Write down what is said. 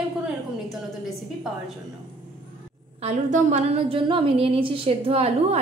করুন এরকম নিত্য নতুন রেসিপি পাওয়ার জন্য। আলুর দম বানানোর জন্য আমি নিয়ে নিয়েছি সেদ্ধ আলু।